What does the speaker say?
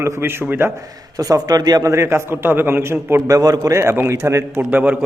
খুবই সুবিধা। তো সফটওয়্যার দিয়ে আপনাদেরকে কাজ করতে হবে কমিউনিকেশন পোর্ট ব্যবহার করে এবং ইথারনেট পোর্ট ব্যবহার করে।